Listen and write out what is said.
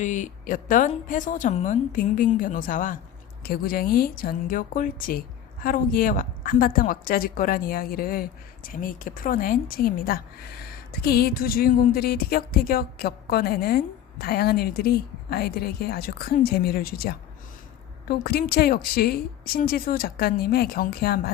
였던 패소 전문 빙빙 변호사와 개구쟁이 전교 꼴찌 하록이의 한바탕 왁자지껄한 이야기를 재미있게 풀어낸 책입니다. 특히 이 두 주인공들이 티격태격 겪어내는 다양한 일들이 아이들에게 아주 큰 재미를 주죠. 또 그림체 역시 신지수 작가님의 경쾌한